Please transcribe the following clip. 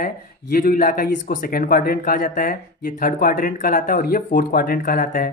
ये जो इलाका है इसको सेकंड क्वाड्रेंट कहा जाता है, ये थर्ड क्वाड्रेंट कहलाता है और ये फोर्थ क्वाड्रेंट कहलाता है।